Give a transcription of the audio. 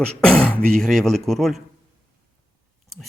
Також відіграє велику роль.